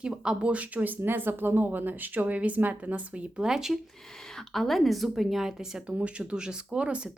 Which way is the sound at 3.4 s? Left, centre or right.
Centre.